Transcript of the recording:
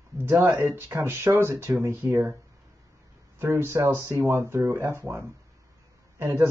It kind of shows it to me here through cells C1 through F1. And it does.